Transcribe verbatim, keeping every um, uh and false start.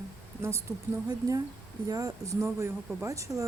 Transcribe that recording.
Наступного дня я знову його побачила.